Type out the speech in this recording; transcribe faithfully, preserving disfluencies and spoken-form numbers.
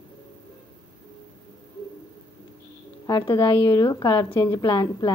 അടുത്തതായി ഒരു colour change plan.